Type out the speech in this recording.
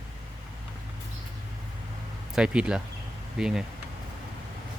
ใส่ผิดเหรอหรือยังไง